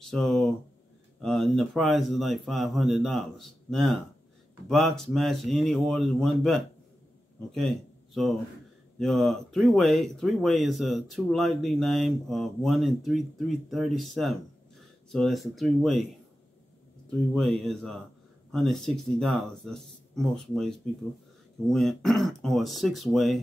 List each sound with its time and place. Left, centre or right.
0.0 s speech: centre
17.3 s speech: centre